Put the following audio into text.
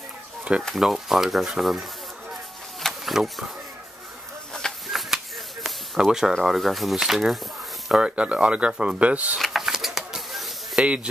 Okay, no autographs from them. Nope. I wish I had an autograph from the Stinger. Alright, got the autograph from Abyss. AJ.